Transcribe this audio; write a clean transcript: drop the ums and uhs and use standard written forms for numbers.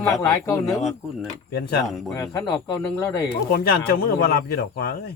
มักหลาย 91 คุณ เปลี่ยนชั้น ล่างบน เออ คันออก 91 เราได้ โอ้ ผมย่านเจ้ามือบ่รับอยู่ดอกว่าเอ้ย